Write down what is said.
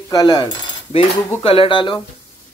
Colour, baby बुबू colour डालो।